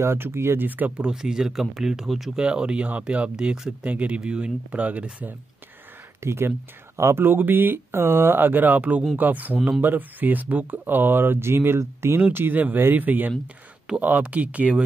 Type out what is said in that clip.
आ चुकी है जिसका प्रोसीजर कंप्लीट हो चुका है और यहाँ पे आप देख सकते हैं कि review in progress है। ठीक है, आप लोग भी अगर आप लोगों का फ़ोन नंबर, फेसबुक और जीमेल तीनों चीज़ें वेरीफाई हैं तो आपकी KYC।